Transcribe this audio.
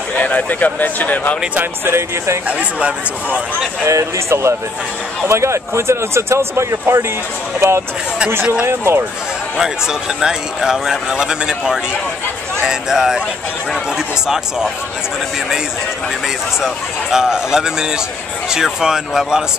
And I think I've mentioned him how many times today, do you think? At least 11 so far. At least 11. Oh my God, coincidentally, so tell us about your party, about who's your landlord. All right, so tonight we're gonna have an 11-minute party, and we're gonna blow people's socks off. It's gonna be amazing. It's gonna be amazing. So 11 minutes, sheer fun. We'll have a lot of